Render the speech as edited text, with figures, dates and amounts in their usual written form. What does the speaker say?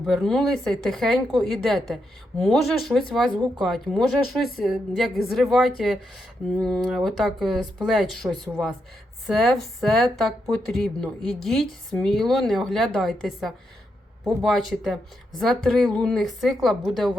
Обернулися і тихенько йдете. Може щось вас гукать, може щось, як зривати отак з плеч щось у вас. Це все так потрібно. Ідіть сміло, не оглядайтеся. Побачите, за 3 лунних цикла буде у